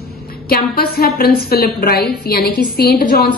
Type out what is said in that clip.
Campus है Prince Philip drive, यानी कि सेंट जॉन्स।